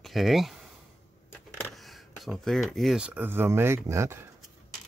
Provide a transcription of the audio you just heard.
Okay, so there is the magnet.